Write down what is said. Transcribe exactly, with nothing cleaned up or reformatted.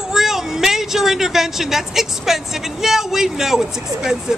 Real major intervention that's expensive, and yeah, we know it's expensive.